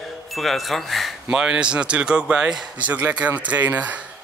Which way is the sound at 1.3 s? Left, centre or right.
Centre.